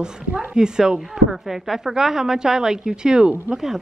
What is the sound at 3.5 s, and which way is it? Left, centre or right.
Speech, centre.